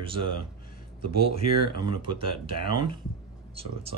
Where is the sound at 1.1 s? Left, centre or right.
Right.